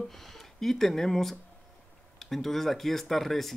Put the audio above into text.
Y tenemos entonces aquí esta resistencia.